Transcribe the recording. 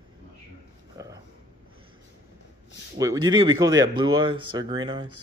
I'm not sure. Wait, do you think it'd be cool if they had blue eyes or green eyes?